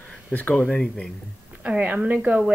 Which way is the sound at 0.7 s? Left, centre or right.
Left.